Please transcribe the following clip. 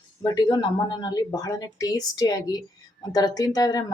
But ಇದು ನಮ್ಮನೆಯಲ್ಲಿ ಬಹಳನೇ ಟೇಸ್ಟಿಯಾಗಿ ಒಂಥರ ತಿಂತಾಯಿದ್ರೆ.